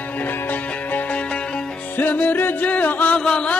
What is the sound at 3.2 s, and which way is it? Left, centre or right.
Music, centre.